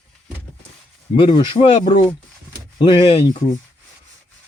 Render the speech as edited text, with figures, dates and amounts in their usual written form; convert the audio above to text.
Беру швабру легеньку.